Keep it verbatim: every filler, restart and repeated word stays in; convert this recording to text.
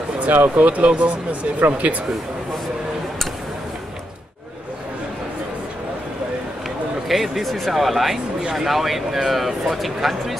It's our goat logo from Kitzbühel. Okay, this is our line. We are now in uh, fourteen countries.